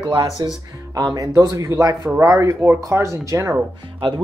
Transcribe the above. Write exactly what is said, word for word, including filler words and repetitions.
Glasses, um, and those of you who like Ferrari or cars in general, uh,